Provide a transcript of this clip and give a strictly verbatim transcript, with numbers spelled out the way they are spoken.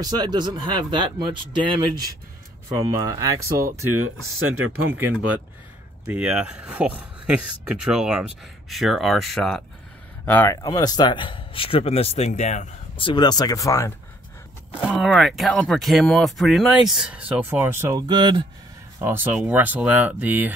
Side doesn't have that much damage from uh, axle to center pumpkin, but the uh, oh, these control arms sure are shot. All right, I'm gonna start stripping this thing down. See what else I can find. All right, caliper came off pretty nice. So far, so good. Also wrestled out the